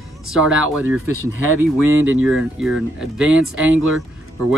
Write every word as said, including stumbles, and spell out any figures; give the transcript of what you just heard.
Start out whether you're fishing heavy wind and you're, you're an advanced angler, or whether